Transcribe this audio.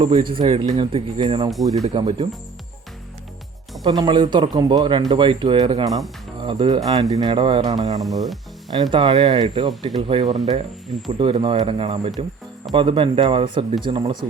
ഉപയോഗിച്ച് സൈഡിൽ ഇങ്ങനെ തിക്കി കഴിഞ്ഞാൽ നമുക്ക് ഊരിയെടുക്കാൻ പറ്റും. അപ്പോൾ നമ്മളിത് തുറക്കുമ്പോൾ രണ്ട് വൈറ്റ് വയർ കാണാം. അത് ആൻറ്റിനയുടെ വയറാണ് കാണുന്നത്. അതിന് താഴെയായിട്ട് ഒപ്റ്റിക്കൽ ഫൈബറിന്റെ ഇൻപുട്ട് വരുന്ന വയറും കാണാൻ പറ്റും. അപ്പോൾ അത് ബെൻഡാവാതെ ശ്രദ്ധിച്ച് നമ്മൾ.